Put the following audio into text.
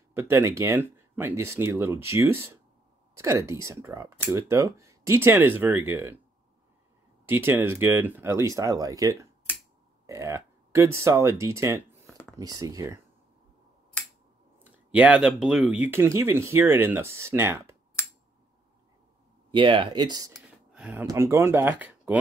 But then again, might just need a little juice. It's got a decent drop to it, though. Detent is very good. Detent is good. At least I like it. Yeah. Good solid detent. Let me see here. Yeah, the blue. You can even hear it in the snap. Yeah, it's... I'm going back.